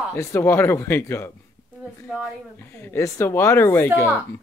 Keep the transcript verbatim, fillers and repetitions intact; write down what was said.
It's the water wake up. It was not even cool. It's the water wake Stop. up.